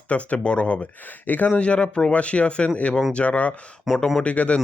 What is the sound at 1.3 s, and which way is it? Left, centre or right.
Speech, left.